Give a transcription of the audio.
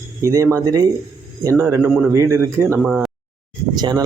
இதே மாதிரி இன்னும் 2-3 வீடு இருக்குது. நம்ம சேனல்.